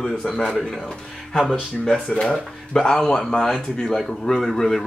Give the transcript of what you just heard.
Really doesn't matter, you know, how much you mess it up, but I want mine to be like really, really,